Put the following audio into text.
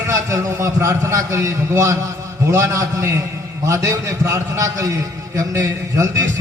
ચરણોમાં પ્રાર્થના કરીએ, ભગવાન ભોળાનાથને, મહાદેવને પ્રાર્થના કરીએ કે અમને જલ્દી.